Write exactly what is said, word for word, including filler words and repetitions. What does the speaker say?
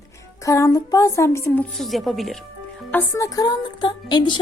Karanlık bazen bizi mutsuz yapabilir. Aslında karanlık da endişe.